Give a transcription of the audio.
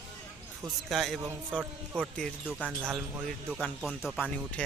ফুচকা এবং চটপটির দোকান, ঝালমুড়ির দোকান পর্যন্ত পানি উঠে।